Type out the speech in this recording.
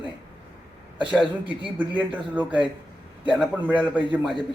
नाही. असे अजून किती ब्रिलियंट लोक आहेत, त्यांना पण मिळायला पाहिजे माझ्यापेक्षा.